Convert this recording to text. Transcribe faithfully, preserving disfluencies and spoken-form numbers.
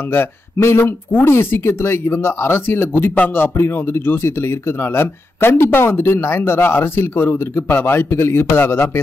மேலும் கூடிய சீக்கிரத்துல இவங்க அரசியல்ல குதிப்பாங்க அப்படின்னு வந்துட்டு ஜோசியத்துல இருக்கிறதுனால கண்டிப்பா வந்துட்டு நயன்தாரா அரசியலுக்கு வருவதற்கு பல வாய்ப்புகள் இருப்பதாக தான்.